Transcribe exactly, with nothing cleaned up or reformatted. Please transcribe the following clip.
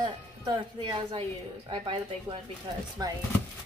The tortillas I use, I buy the big one because my.